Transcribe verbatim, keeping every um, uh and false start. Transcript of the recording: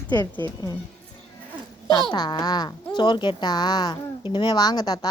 சரி சரி. ம். தாத்தா சோறு கேட்டா இனிமே வாங்க தாத்தா.